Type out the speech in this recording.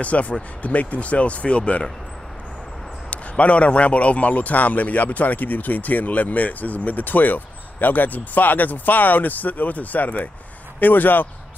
Suffering to make themselves feel better. But I know I done rambled over my little time limit. Y'all be trying to keep it between 10 and 11 minutes. This is the 12. Y'all got some fire. I got some fire on this, what's it, Saturday. Anyways, y'all,